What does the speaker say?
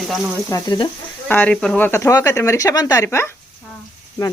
ರಾತ್ರಿದು ಆರಿಪರ್ ಹೋಗಕತ್ರ rickshaw ಬಂತ ಆರಿಪ.